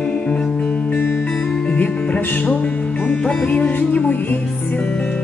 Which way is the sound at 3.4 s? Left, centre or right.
Left.